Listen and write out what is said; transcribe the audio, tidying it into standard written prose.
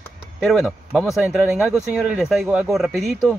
Pero bueno, vamos a entrar en algo, señores, les traigo algo rapidito.